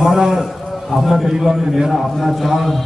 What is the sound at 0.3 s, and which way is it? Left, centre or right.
A man's voice, centre.